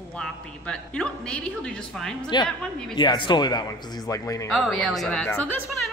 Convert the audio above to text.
Floppy, but you know what? Maybe he'll do just fine. Was it that one? Maybe it's this one. Yeah, it's totally that one because he's like leaning over. Oh yeah, look at that. So this one I